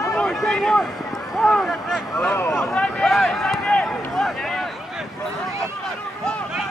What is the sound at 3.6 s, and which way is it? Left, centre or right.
Run, centre.